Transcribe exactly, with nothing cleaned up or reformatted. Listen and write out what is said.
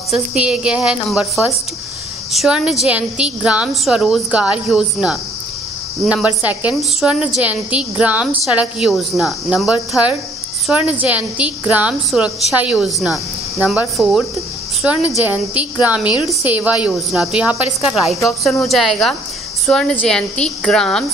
Options दिए गए हैं। नंबर फर्स्ट स्वर्ण जयंती ग्राम स्वरोजगार योजना, नंबर सेकंड स्वर्ण जयंती ग्राम सड़क योजना, नंबर थर्ड स्वर्ण जयंती ग्राम सुरक्षा योजना, नंबर फोर्थ स्वर्ण जयंती ग्रामीण सेवा योजना। तो यहाँ पर इसका राइट ऑप्शन हो जाएगा स्वर्ण जयंती ग्राम।